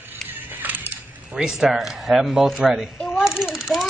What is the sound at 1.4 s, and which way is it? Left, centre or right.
A child's voice, centre.